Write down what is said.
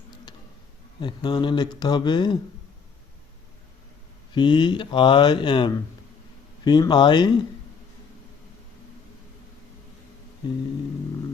এখানে লিখতে হবে PIM, PIM I।